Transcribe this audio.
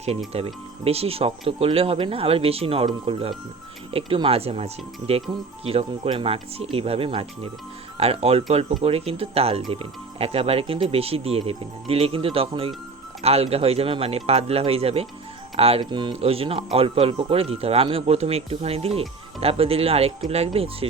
নিতে হবে। বেশি শক্ত করলে হবে না, আবার বেশি নরম করলে হবে না, একটু মাঝামাঝি। দেখুন কীরকম করে মাখছি, এইভাবে মাখিয়ে নেবেন। আর অল্প অল্প করে কিন্তু তাল দেবেন, একেবারে কিন্তু বেশি দিয়ে দেবেন না, দিলে কিন্তু তখন ওই আলগা হয়ে যাবে, মানে পাতলা হয়ে যাবে। আর ওই জন্য অল্প অল্প করে দিতে হবে। আমিও প্রথমে একটুখানি দিই, তারপর দেখলাম আরেকটু লাগবে, সেই।